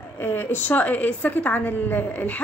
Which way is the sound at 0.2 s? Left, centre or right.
Left.